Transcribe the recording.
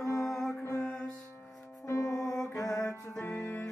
Darkness, forget thee.